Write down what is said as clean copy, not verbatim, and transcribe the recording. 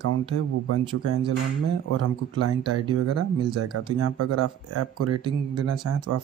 Account है वो बन चुका है एंजल वन में और हमको क्लाइंट आईडी वगैरह मिल जाएगा। तो यहाँ पर अगर आप ऐप को रेटिंग देना चाहें तो आप।